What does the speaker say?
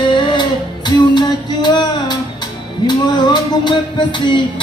Si unajua ni moyo wangu mwepesi.